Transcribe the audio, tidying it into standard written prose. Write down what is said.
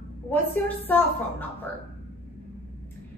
What's your cell phone number?